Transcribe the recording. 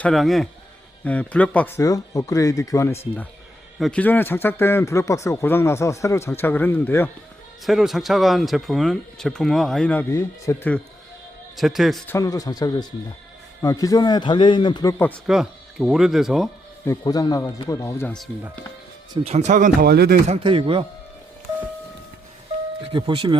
차량에 블랙박스 업그레이드 교환했습니다. 기존에 장착된 블랙박스가 고장나서 새로 장착을 했는데요. 새로 장착한 제품은 아이나비 ZX1000으로 장착을 했습니다. 기존에 달려있는 블랙박스가 오래돼서 고장나가지고 나오지 않습니다. 지금 장착은 다 완료된 상태이고요. 이렇게 보시면.